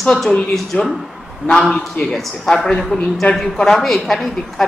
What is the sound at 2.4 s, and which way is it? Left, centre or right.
A man's voice, centre.